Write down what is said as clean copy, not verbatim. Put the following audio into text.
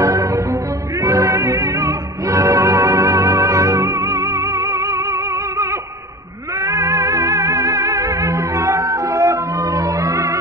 Il mio furore, le braccia tue.